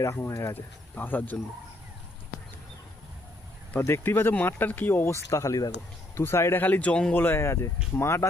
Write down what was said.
এরকম হয়ে গেছে আসার জন্য। তো দেখতেই পাচ্ছ মাঠটার কি অবস্থা, খালি দেখো দু সাইডে খালি জঙ্গল হয়ে গেছে মাঠ।